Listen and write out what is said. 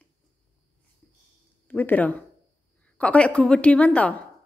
Kuwi piro? Kok kayak gede men to?